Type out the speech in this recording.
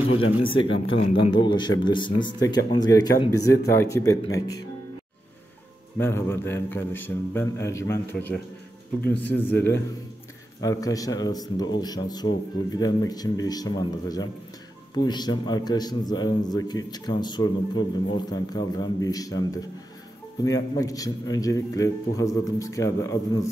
Hocam Instagram kanalından da ulaşabilirsiniz. Tek yapmanız gereken bizi takip etmek. Merhaba değerli kardeşlerim, ben Ercüment Hoca. Bugün sizlere arkadaşlar arasında oluşan soğukluğu gidermek için bir işlem anlatacağım. Bu işlem arkadaşınızla aranızdaki çıkan sorunu, problemi ortadan kaldıran bir işlemdir. Bunu yapmak için öncelikle bu hazırladığımız kağıda adınızı